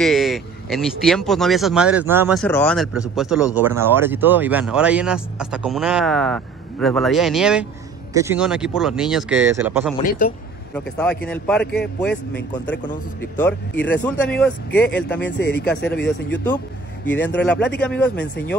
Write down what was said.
Que en mis tiempos no había esas madres, nada más se robaban el presupuesto los gobernadores y todo. Y vean, ahora hay unas hasta como una resbaladilla de nieve. Qué chingón aquí por los niños que se la pasan bonito. Lo que estaba aquí en el parque, pues me encontré con un suscriptor. Y resulta, amigos, que él también se dedica a hacer videos en YouTube. Y dentro de la plática, amigos, me enseñó